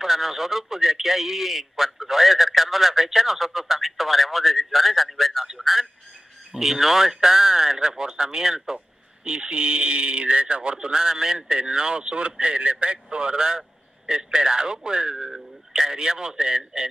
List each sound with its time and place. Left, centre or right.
0.0 s a man's voice: centre
5.6 s music: centre
6.5 s speech: centre
15.2 s a man's voice: centre